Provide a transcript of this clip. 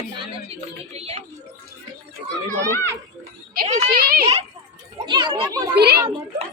એ ખુશી.